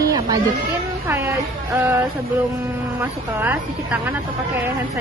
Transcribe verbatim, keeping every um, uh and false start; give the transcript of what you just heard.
Apa aja? Mungkin kayak uh, sebelum masuk kelas cuci tangan atau pakai hand.